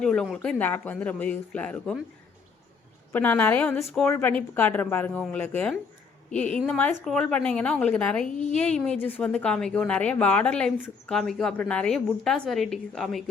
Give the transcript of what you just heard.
உள்ளவங்களுக்கும் இந்த ஆப் வந்து ரொம்ப யூஸ்ஃபுல்லாக இருக்கும். இப்போ நான் நிறைய வந்து ஸ்க்ரோல் பண்ணி காட்டுறேன் பாருங்கள் உங்களுக்கு. இந்த மாதிரி ஸ்க்ரோல் பண்ணிங்கன்னா உங்களுக்கு நிறைய இமேஜஸ் வந்து காமிக்கும், நிறைய பார்டர் லைன்ஸ் காமிக்கும், அப்புறம் நிறைய புட்டாஸ் வெரைட்டி காமிக்கும்.